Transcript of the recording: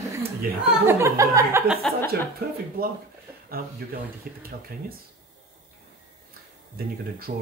Yeah, that's such a perfect block. You're going to hit the calcaneus. Then you're going to draw